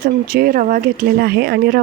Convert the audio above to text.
चमचे रवा घेतलेला आहे आणि रवा.